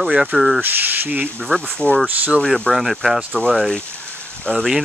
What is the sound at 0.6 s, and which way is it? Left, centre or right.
Speech, right.